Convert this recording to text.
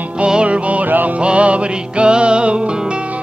Pólvora fabricao.